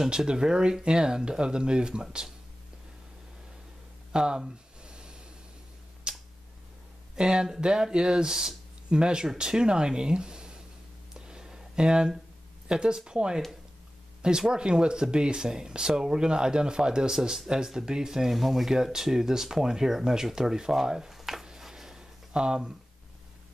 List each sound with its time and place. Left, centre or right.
0.0 s speech: centre
4.1 s a sound: centre
6.1 s tick-tock: centre
7.2 s speech: centre
11.1 s a sound: centre
12.6 s speech: centre
14.5 s speech: centre